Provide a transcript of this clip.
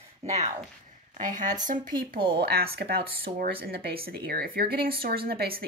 Now, I had some people ask about sores in the base of the ear. If you're getting sores in the base of the